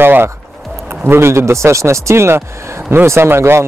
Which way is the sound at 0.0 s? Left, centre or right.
Right.